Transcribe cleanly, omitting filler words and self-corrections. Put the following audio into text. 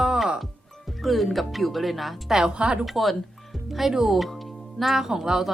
ก็ กลืนกับผิวไปเลยนะ แต่ว่าทุกคนให้ดูหน้าของเราตอน